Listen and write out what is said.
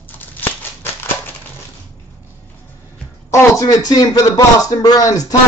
Ultimate Team for the Boston Bruins,